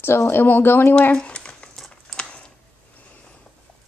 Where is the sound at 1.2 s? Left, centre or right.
Centre.